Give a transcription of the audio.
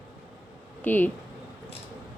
কি?